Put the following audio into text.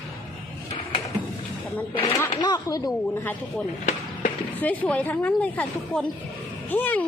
แต่มันเป็นเงาะนอกฤดูนะคะ ทุกคน สวยๆทั้งนั้นเลยค่ะ ทุกคน แห้ง